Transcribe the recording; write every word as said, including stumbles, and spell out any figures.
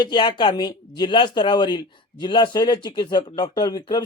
या कामी जिल्हा स्तरावरील जिल्हा शल्य चिकित्सक डॉक्टर विक्रम.